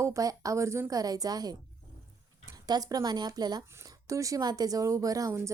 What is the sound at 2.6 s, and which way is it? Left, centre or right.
A woman's voice, right.